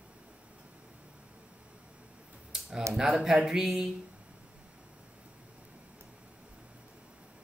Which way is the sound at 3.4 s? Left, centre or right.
Centre.